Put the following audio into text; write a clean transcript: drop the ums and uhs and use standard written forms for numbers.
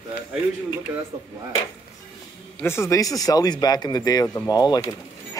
I usually look at that stuff last. They used to sell these back in the day at the mall, like in